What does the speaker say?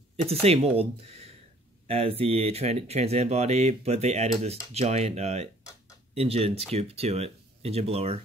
It's the same mold as the TransAm body, but they added this giant engine scoop to it, engine blower.